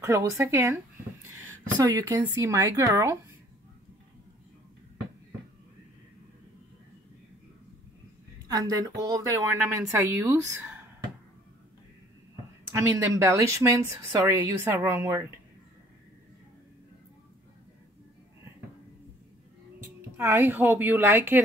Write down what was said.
Close again so you can see my girl. And then all the ornaments I use. I mean the embellishments. Sorry, I used the wrong word. I hope you like it.